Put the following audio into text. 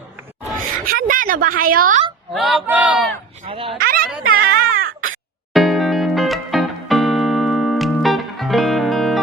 Handa na ba kayo? Opo! Arat na!